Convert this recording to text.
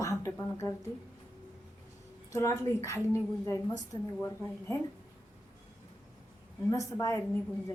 भामटेपणा करते. तुला वाटलं ही खाली निघून जाईल, मस्त मी वर राहील है ना, मस्त बाहेर निघून जाईल.